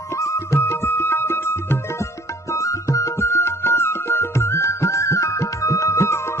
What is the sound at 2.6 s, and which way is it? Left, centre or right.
Music, left.